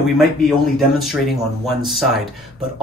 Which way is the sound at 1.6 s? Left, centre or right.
Centre.